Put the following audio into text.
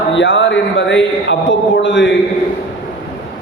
யார் என்பதை அப்பப்பொழுது.